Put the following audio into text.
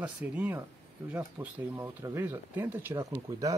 Cerinha, ó, eu já postei uma outra vez, ó, tenta tirar com cuidado.